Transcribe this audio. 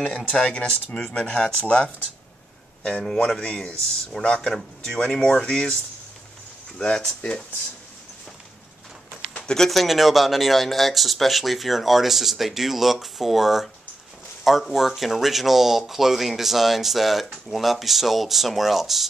Antagonist movement hats left, and one of these. We're not going to do any more of these. That's it. The good thing to know about 99X, especially if you're an artist, is that they do look for artwork and original clothing designs that will not be sold somewhere else.